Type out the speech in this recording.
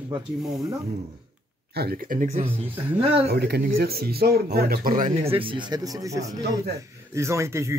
Bâtiment ولا. هاوليك un exercice. هنا. هاوليك un exercice. هاولا برا un exercice. هذا c'est des exercices، ils ont été.